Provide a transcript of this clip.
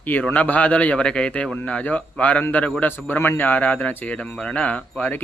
ఈ రుణ బాధలు ఎవరికైతే ఉన్నాయో వారందరూ కూడా సుబ్రహ్మణ్య ఆరాధన చేయడం వలన వారికి.